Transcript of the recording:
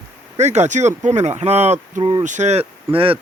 그러니까 지금 보면은 하나, 둘, 셋, 넷,